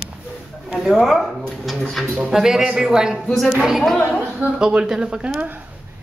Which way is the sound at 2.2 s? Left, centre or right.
Centre.